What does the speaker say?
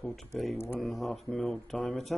To be 1.5 mil diameter.